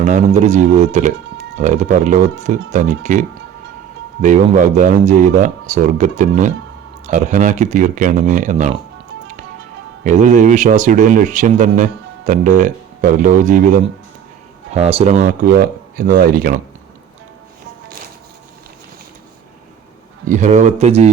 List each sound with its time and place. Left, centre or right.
0.0 s speech: right
10.0 s speech: right
20.2 s speech: right